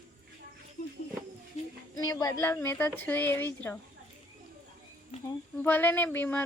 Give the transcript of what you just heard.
મેં બદલાવ, મેં તો છું એવી જ રહું, ભલે ને બીમાર.